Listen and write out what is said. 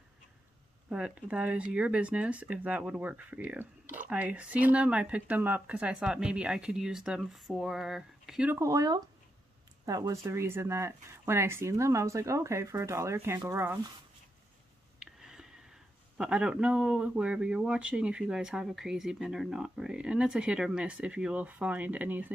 But that is your business if that would work for you. I seen them, I picked them up because I thought maybe I could use them for cuticle oil. That was the reason that when I seen them, I was like, oh, okay, for $1, can't go wrong. But I don't know wherever you're watching if you guys have a crazy bin or not, right? And it's a hit or miss if you will find anything.